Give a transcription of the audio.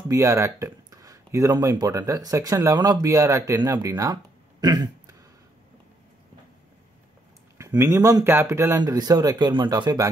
BR Act, இது ரொம்ப important. Section 11 of BR Act என்ன அப்படின்னா, minimum capital and reserve requirement of a bank.